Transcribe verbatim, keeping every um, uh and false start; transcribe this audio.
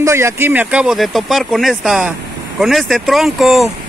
Y aquí me acabo de topar con esta, con este tronco.